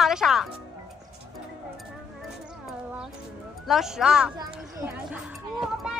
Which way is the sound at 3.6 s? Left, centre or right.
Centre.